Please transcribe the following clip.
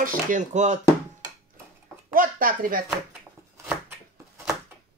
Ёшкин кот. Вот так, ребятки.